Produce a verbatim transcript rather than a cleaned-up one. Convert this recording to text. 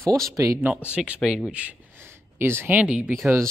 Four-speed, not the six-speed, which is handy because